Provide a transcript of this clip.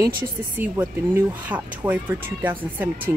Anxious to see what the new hot toy for 2017